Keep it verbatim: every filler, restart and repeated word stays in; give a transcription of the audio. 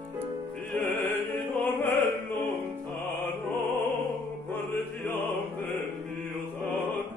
Vieni dove lontano, partiam pel mio.